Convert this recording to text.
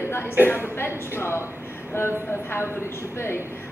That is now the benchmark of how good it should be.